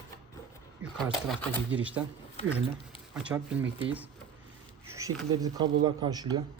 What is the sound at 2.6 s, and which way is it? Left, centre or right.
Speech, centre.